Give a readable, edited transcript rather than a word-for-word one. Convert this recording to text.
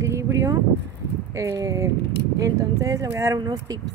Equilibrio. Entonces le voy a dar unos tips.